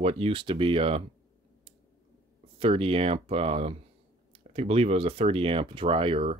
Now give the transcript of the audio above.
What used to be a 30 amp, I believe it was a 30 amp dryer.